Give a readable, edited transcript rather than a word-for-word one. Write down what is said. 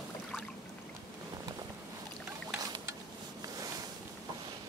(no speech)